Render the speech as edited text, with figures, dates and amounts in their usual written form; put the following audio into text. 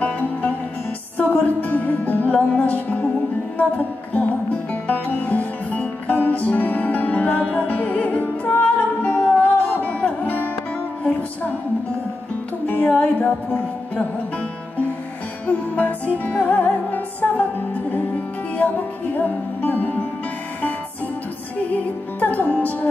Sto cortiello annascunnato ccà, fincancilla da vita lo mare e lo sangue tu mi hai da portare. Ma si pensava a te chiano chiano, zitto zitto tu.